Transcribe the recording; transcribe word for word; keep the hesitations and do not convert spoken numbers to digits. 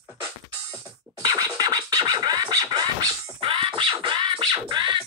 (no speech)